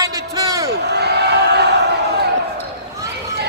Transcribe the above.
9-2.